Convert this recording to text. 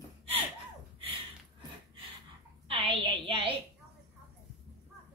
Ay, ay, ay.